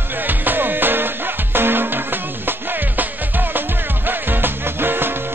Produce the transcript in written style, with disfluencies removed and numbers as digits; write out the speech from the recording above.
Yeah, all around, hey.